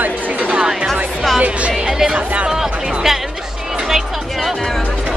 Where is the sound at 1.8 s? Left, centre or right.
Centre.